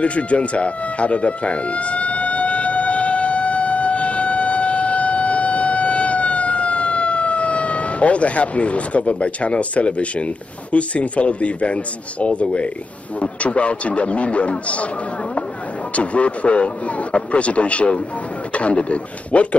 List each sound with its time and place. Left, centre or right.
0.0 s a sound: left
13.2 s speech: left
15.9 s speech: left